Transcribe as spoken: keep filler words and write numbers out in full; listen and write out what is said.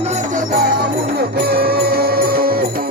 जाऊ नको.